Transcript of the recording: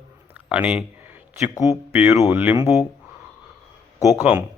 आणि चिकू, पेरू, लिंबू, कोकम.